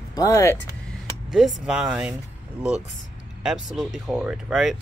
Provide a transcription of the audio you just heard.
But this vine looks absolutely horrid, right?